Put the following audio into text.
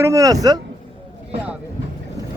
Durumu nasıl? İyi abi.